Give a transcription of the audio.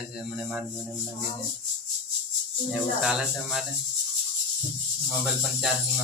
છે મને મારી જોડે એમ લાગે છે. એવું ચાલે છે મારે. મોબાઈલ પણ ચાર્જિંગ.